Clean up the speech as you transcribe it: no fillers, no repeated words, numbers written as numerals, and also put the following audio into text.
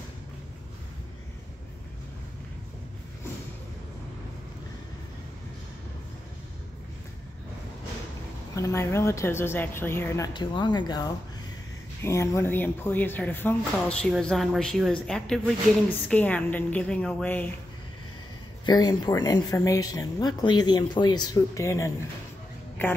One of my relatives was actually here not too long ago, and one of the employees heard a phone call she was on where she was actively getting scammed and giving away very important information. And luckily, the employees swooped in and got